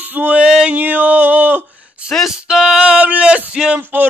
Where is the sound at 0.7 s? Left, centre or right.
Right.